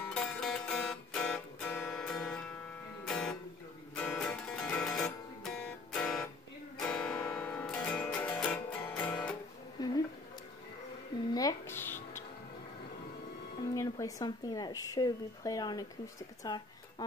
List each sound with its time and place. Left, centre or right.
0.0 s music: centre
9.8 s a sound: centre
11.3 s music: centre
13.7 s speech: centre